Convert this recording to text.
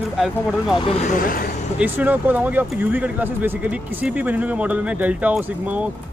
सिर्फ alpha model में आते हैं बलेनो में। तो इस वीडियो में आपको बताऊंगा कि आपको UV cut glasses basically किसी भी बलेनो के मॉडल में, डेल्टा हो, सिग्मा हो,